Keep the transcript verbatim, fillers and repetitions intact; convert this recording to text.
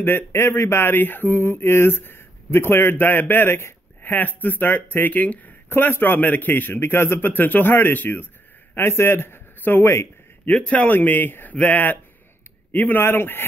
That everybody who is declared diabetic has to start taking cholesterol medication because of potential heart issues. I said, so wait, you're telling me that even though I don't